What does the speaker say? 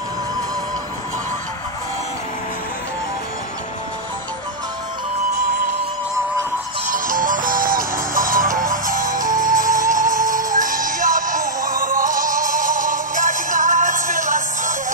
Я буду рок, гнать велосипед.